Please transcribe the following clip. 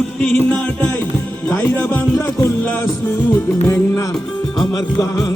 নাটাই গাইরা বান্দা গোল্লা সুট মেঘনা আমার।